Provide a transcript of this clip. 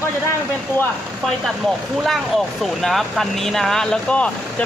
ก็จะได้มาเป็นตัวไฟตัดหมอกคู่ล่างออกศูนย์นะครับคันนี้นะฮะแล้วก็จะ